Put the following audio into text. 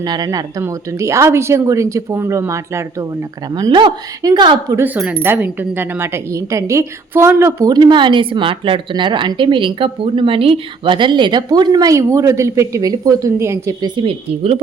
ఉన్నారని అర్థమవుతుంది. ఆ విషయం గురించి ఫోన్లో మాట్లాడుతూ ఉన్న క్రమంలో ఇంకా అప్పుడు సునంద వింటుందన్నమాట. ఏంటండి ఫోన్లో పూర్ణిమ అనేసి మాట్లాడుతున్నారు అంటే మీరు ఇంకా పూర్ణిమని వదలలేదా? పూర్ణిమ ఈ ఊరు వదిలిపెట్టి వెళ్ళిపోతుంది అని చెప్పేసి మీరు దిగులు